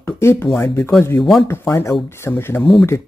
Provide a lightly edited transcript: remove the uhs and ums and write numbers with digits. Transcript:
to A point because we want to find out the summation of moment at